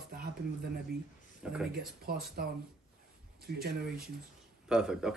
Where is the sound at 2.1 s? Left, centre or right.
Right.